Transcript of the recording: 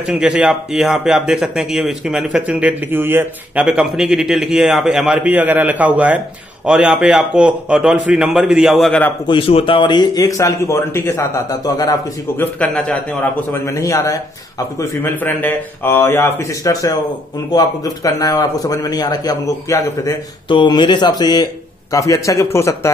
जैसे आप यहाँ पे आप देख सकते हैं कि ये इसकी मैन्युफैक्चरिंग डेट लिखी हुई है, यहाँ पे कंपनी की डिटेल लिखी है, यहाँ पे MRP वगैरह लिखा हुआ है और यहाँ पे आपको toll free number भी दिया हुआ है अगर आपको कोई इशू होता है। और ये 1 साल की वारंटी के साथ आता है। तो अगर आप किसी को गिफ्ट करना चाहते हैं और आपको समझ में नहीं आ रहा है, आपकी कोई फीमेल फ्रेंड है या आपकी सिस्टर्स है, उनको आपको गिफ्ट करना है और आपको समझ में नहीं आ रहा कि आप उनको क्या गिफ्ट दें, तो मेरे हिसाब से ये काफी अच्छा गिफ्ट हो सकता है।